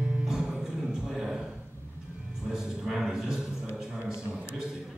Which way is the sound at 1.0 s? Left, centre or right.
Centre.